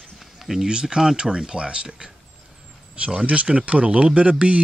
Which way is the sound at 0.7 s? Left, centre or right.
Centre.